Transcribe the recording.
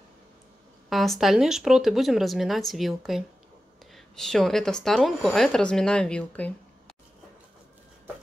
А остальные шпроты будем разминать вилкой. Все, это в сторонку, а это разминаем вилкой.